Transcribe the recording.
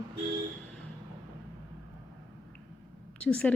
చూసారు.